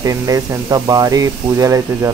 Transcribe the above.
10 days ఎంత భారీ పూజలు అయితే.